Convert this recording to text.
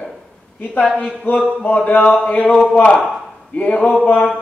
Kita ikut model Eropa. Di Eropa.